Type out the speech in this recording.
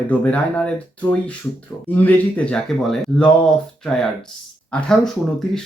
ডোবেরাইনারের ত্রয়ী সূত্র, ইংরেজিতে যাকে বলে law of triads. 1829।